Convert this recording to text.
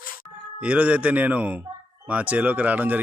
ఈరోజైతే నేను మా చేలోకి రావడం జరిగింది.